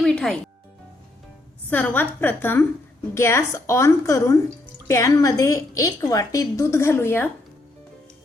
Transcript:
मिठाई. सर्वात प्रथम gas on करून पॅनमध्ये एक वाटी दूध घालूया.